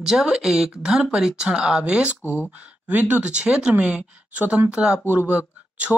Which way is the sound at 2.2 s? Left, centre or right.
Left.